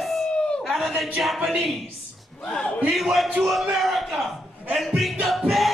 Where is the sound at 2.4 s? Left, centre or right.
Centre.